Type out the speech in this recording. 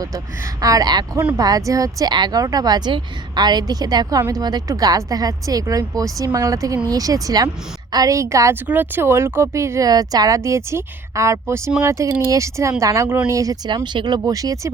হতো। আর এখন বাজে হচ্ছে 11টা বাজে। আর এদিকে দেখো আমি তোমাদের একটু গাছ দেখাচ্ছি, এগুলো আমি পশ্চিমবাংলা থেকে নিয়ে এসেছিলাম। আর এই গাছগুলো হচ্ছে ওলকপির চারা দিয়েছি, আর পশ্চিমবাংলা থেকে নিয়ে এসেছিলাম, দানাগুলো নিয়ে এসেছিলাম, সেগুলো বসিয়েছি।